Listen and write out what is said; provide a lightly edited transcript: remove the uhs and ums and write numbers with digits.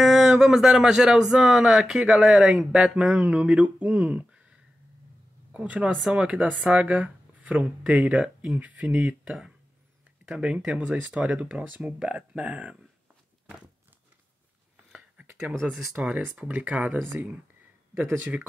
Vamos dar uma geralzona aqui, galera, em Batman número 1. Continuação aqui da saga Fronteira Infinita. E também temos a história do próximo Batman. Aqui temos as histórias publicadas em Detective.